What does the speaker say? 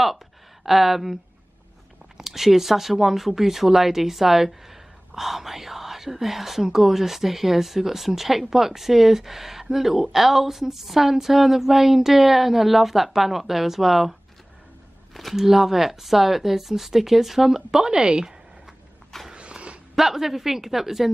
She is such a wonderful, beautiful lady. So, oh my god, they have some gorgeous stickers. We've got some check boxes and the little elves and Santa and the reindeer, and I love that banner up there as well. Love it. So there's some stickers from Bonnie. That was everything that was in